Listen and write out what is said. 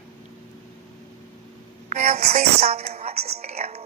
Please stop and watch this video.